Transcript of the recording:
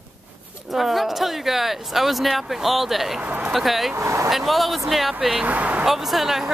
I forgot to tell you guys, I was napping all day, okay? And while I was napping, all of a sudden I heard